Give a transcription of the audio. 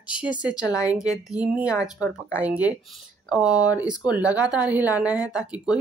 अच्छे से चलाएंगे, धीमी आंच पर पकाएंगे और इसको लगातार हिलाना है ताकि कोई